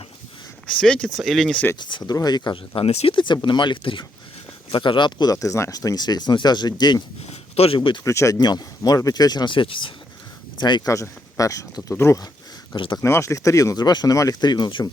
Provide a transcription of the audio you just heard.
Світиться или не світиться? Друга їй каже: "Та не світиться, бо нема ліхтарів". Та каже: "А откуда ты знаешь, что не светится? Ну сейчас же день. Кто же их будет включать днем? Может быть, вечером светится". Ця їй каже, перша, тобто друга. Каже: "Так нема ж ліхтарів, ну ти ж бачиш, що нема ліхтарів, ну чому?"